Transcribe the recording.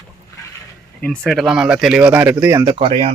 இன்சைடெல்லாம் நல்லா தெளிவாக தான் இருக்குது, எந்த குறையும்.